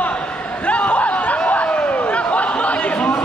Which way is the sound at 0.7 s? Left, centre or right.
Left.